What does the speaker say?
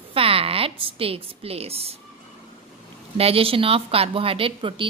fats takes place. Digestion of carbohydrate, protein.